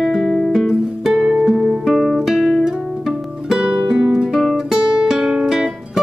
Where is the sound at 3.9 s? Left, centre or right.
Centre.